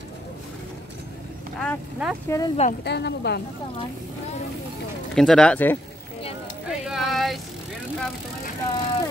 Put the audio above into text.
Ah, na Cheryl bang, kita na mo bang. Kinsa da si? Hey guys, welcome to my vlog.